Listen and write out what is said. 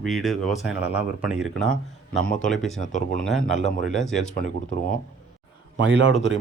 வீடு, விவசாய நிலம்லாம் விற்பனை இருக்குன்னா நம்ம தொலைபேசி தொடர்பு கொள்ளுங்க. நல்ல முறையில் சேல்ஸ் பண்ணி கொடுத்துருவோம். மயிலாடுதுறை.